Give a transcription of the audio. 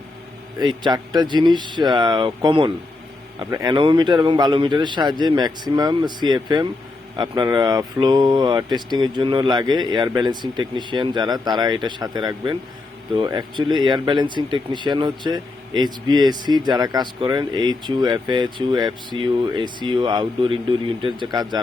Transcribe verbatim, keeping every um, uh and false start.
এই চারটা জিনিস কমন। আপনার অ্যানোমিটার এবং বালোমিটারের সাহায্যে ম্যাক্সিমাম সিএফএম আপনার ফ্লো টেস্টিংয়ের জন্য লাগে। Air balancing technician যারা, তারা এটা সাথে রাখবেন। তো actually air balancing technician হচ্ছে এইচভিএসি যারা কাজ করেন, H U, F H U, F C U, A C U, outdoor indoor ইউনিটের যে কাজ যারা।